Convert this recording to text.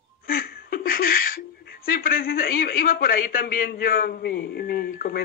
Sí, precisa, iba por ahí también yo mi comentario.